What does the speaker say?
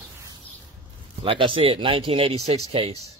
Like I said, 1986 case.